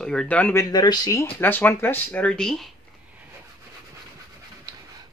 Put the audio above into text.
So you're done with letter C. Last one, class, letter D.